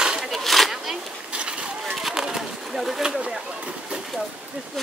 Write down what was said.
Are they going that way? No, they're going to go that way. So just.